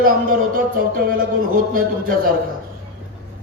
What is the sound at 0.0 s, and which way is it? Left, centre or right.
A man's voice, right.